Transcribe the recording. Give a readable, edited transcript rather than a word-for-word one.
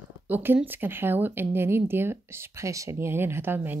وكنت كنحاول انني ندير sprechen، يعني نهضر مع.